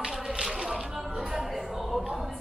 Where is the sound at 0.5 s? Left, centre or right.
Right.